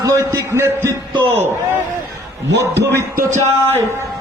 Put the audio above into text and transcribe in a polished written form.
রাজনৈতিক নেতৃত্ব মধ্যবিত্ত চায়।